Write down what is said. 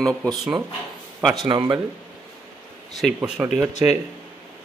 প্রশ্ন 5 নম্বরে। সেই প্রশ্নটি হচ্ছে,